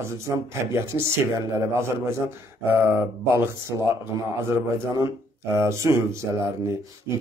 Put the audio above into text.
Azərbaycan təbiətini sevənlərə və Azərbaycan balıqçılığına, Azərbaycanın su hövzələrini.